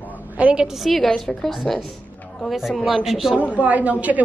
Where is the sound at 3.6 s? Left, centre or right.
Right.